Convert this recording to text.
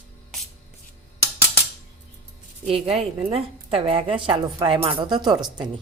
ಈಗ ಇದನ್ನು ತವ್ಯಾಗ shallow fry ಮಾಡೋದು ತೋರಿಸ್ತೀನಿ.